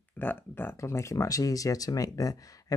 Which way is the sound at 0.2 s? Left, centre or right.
Left.